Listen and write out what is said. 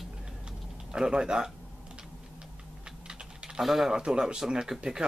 I don't like that. I don't know, I thought that was something I could pick up.